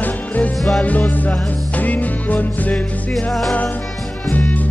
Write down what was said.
Resbalosa sin conciencia.